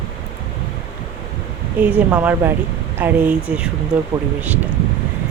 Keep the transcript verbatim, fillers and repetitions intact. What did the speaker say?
এই যে মামার বাড়ি আর এই যে সুন্দর পরিবেশটা।